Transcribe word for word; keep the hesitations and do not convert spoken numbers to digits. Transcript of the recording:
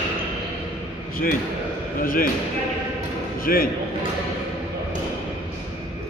Жень, а Жень, Жень.